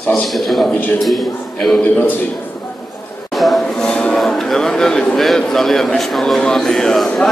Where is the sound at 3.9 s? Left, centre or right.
Centre.